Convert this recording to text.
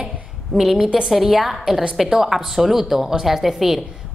Mi límite sería el respeto absoluto, o sea, es decir,